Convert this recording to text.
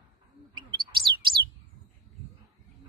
(no speech)